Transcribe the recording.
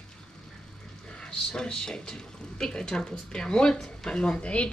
Așa, și aici un pic, aici am pus prea mult, mai luăm de aici.